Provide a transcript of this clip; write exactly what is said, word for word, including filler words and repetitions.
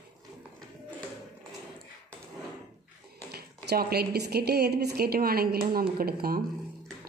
Chocolate biscuit ഏത് biscuit വേണമെങ്കിലും നമുക്കെടുക്കാം.